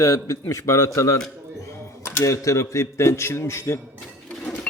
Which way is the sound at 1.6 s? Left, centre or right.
Left.